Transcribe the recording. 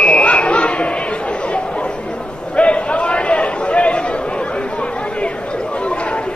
Rich, how are you? Rich!